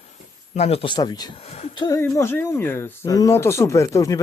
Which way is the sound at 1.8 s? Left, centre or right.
Centre.